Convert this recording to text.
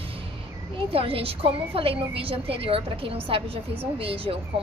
Então, gente, como eu falei no vídeo anterior, pra quem não sabe, eu já fiz um vídeo.